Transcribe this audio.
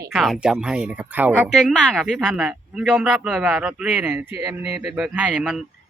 ครับ ร้านจำให้นะครับ เข้า เขาเก่งมากอ่ะพี่พันธ์อ่ะผมยอมรับเลยว่าลอตเตอรี่เนี่ยที่เอ็มนี่ไปเบิกให้เนี่ยมัน